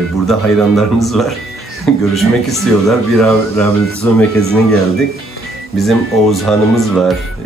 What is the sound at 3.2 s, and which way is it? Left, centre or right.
Speech, centre.